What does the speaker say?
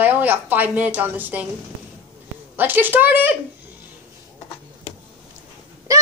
I only got 5 minutes on this thing. Let's get started!